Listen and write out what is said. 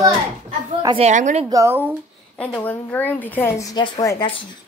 I say I'm gonna go in the living room because guess what? That's